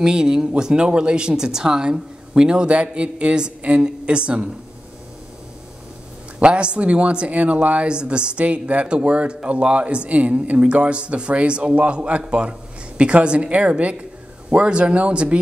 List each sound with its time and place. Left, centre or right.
0.0 s speech: centre
6.4 s speech: right